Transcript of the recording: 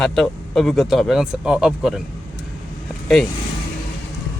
হাতটা অভিজ্ঞতা হবে। এখন অফ করেন। এই।